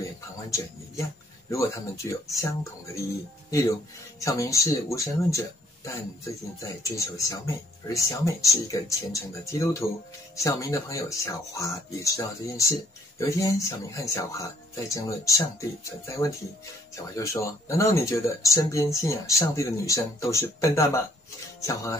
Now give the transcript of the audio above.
连旁观者也一样。如果他们具有相同的利益，例如小明是无神论者，但最近在追求小美，而小美是一个虔诚的基督徒。小明的朋友小华也知道这件事。有一天，小明和小华在争论上帝存在问题，小华就说：“难道你觉得身边信仰上帝的女生都是笨蛋吗？”小华。